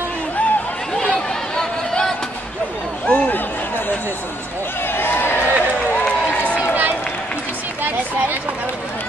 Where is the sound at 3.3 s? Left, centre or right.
Left.